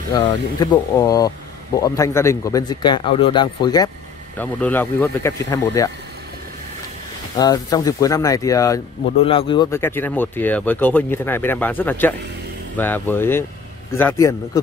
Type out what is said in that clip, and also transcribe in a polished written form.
Những thiết bộ âm thanh gia đình của bên JK Audio đang phối ghép. Đó, một đôi loa Weeworld W921 đây ạ. Trong dịp cuối năm này thì một đôi loa Weeworld W921 thì với cấu hình như thế này bên em bán rất là chạy và với giá tiền cực.